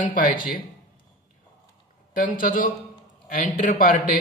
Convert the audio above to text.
टंग पाहायची. टंगचा जो anterior part आहे.